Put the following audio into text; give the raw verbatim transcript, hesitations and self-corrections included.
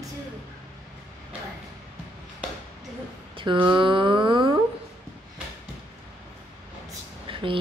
Two. One. Two. Two. Three.